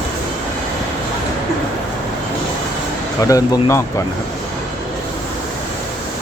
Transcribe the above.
ขอเดินวงนอกก่อนนะครับ